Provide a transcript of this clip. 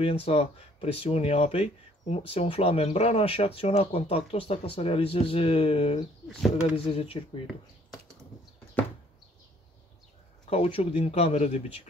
Influența presiunii apei, se umfla membrana și acționa contactul ăsta ca să realizeze circuitul. Cauciuc din cameră de bicicletă.